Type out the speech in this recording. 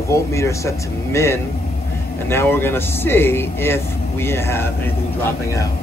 Voltmeter set to min, and now we're gonna see if we have anything dropping out.